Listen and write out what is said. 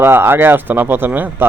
আগে আসতো না প্রথমে।